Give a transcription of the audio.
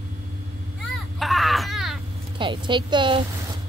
Ah! Okay, take the